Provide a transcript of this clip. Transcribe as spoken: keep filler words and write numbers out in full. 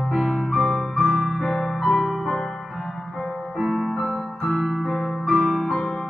(no speech)